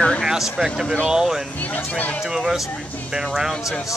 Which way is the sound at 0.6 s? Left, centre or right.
Centre.